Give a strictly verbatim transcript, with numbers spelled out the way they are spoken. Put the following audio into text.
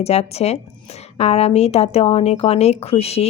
যাচ্ছে, আর আমি তাতে অনেক অনেক খুশি।